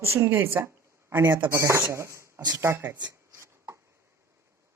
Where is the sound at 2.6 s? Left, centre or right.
Right.